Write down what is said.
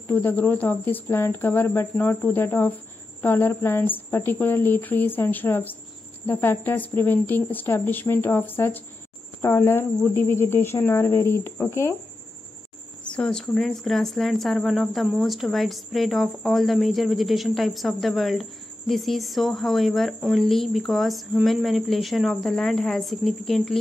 To the growth of this plant cover but not to that of taller plants, particularly trees and shrubs. The factors preventing establishment of such taller woody vegetation are varied. Okay. So students, grasslands are one of the most widespread of all the major vegetation types of the world. This is so, however, only because human manipulation of the land has significantly